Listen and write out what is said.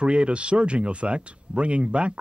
Create a surging effect, bringing back